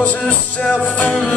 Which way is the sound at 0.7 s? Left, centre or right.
Left.